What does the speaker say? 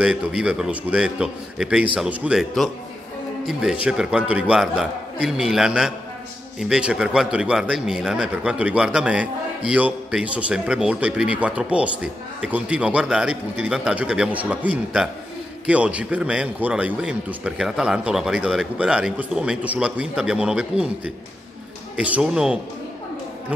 Vive per lo scudetto e pensa allo scudetto. Invece per quanto riguarda il Milan, e per quanto riguarda me, io penso sempre molto ai primi 4 posti e continuo a guardare i punti di vantaggio che abbiamo sulla quinta, che oggi per me è ancora la Juventus, perché l'Atalanta ha una partita da recuperare. In questo momento sulla quinta abbiamo 9 punti e non